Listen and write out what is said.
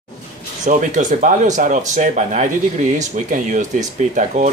So because the values are offset by 90 degrees, we can use this Pythagorean